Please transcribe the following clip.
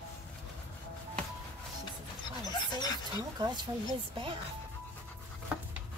She says, I gotta save Tonkas from his bath.